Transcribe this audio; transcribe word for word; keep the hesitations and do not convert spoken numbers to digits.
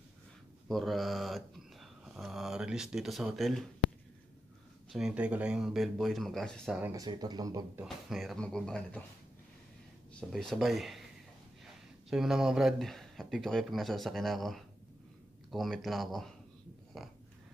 For uh, uh, release dito sa hotel. So hintay ko lang yung bellboy na mag-assist sa akin kasi tatlong bag to. Mahirap magbaba nito. Sabay-sabay. So yun na mga brad, update ko kayo pag nasa sasakyan na ako. Comment lang ako.